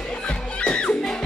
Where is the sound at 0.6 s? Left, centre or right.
Centre.